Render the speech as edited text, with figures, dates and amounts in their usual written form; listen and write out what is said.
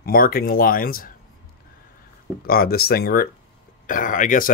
marking lines. God, this thing, I guess